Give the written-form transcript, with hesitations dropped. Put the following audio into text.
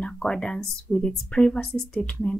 In accordance with its privacy statement.